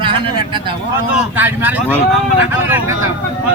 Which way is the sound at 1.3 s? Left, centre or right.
Centre.